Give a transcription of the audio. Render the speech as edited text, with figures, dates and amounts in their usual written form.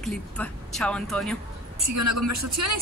Clip. Ciao Antonio. Sì, che una conversazione.